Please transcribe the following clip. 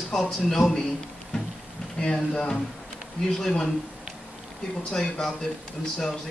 It's called To Know Me, and usually when people tell you about themselves, they